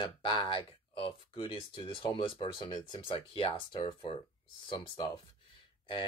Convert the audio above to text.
A bag of goodies to this homeless person. It seems like he asked her for some stuff.